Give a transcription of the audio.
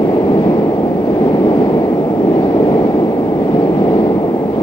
(no speech)